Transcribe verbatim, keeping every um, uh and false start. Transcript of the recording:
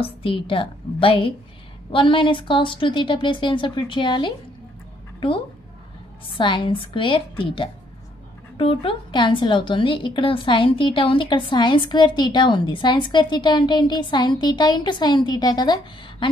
Theta by one minus cos two theta ప్లేస్లో ఏం substitute చేయాలి? Two sine square theta. Two two cancel అవుతుంది. ఇక్కడ సైన్ theta ఉంది, ఇక్కడ sine square theta ఉంది. Sine square theta అంటే ఏంటి? Sine theta into sine theta కదా.